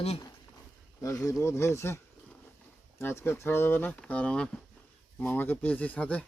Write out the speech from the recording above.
আজকে রোদ হয়েছে, আজকে ছাড়া যাবে না। আর আমার মামাকে পেয়েছি সাথে।